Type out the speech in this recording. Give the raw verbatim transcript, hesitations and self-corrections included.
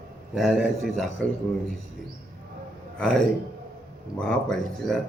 न्यायालयाची दाखल करून घेतली आणि महापालिकेला.